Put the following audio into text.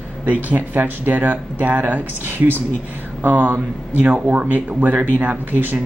They can't fetch data, excuse me, you know, or whether it be an application.